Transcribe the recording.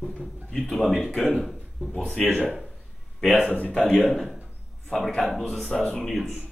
Ítalo-americana, ou seja, peças italianas, fabricadas nos Estados Unidos.